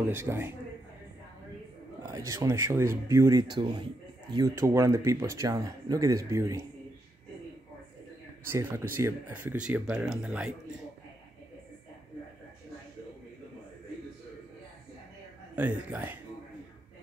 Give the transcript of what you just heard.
This guy. I just want to show this beauty to YouTube World and the People's Channel. Look at this beauty. See if I could see it, if you could see it better on the light. Look at this guy.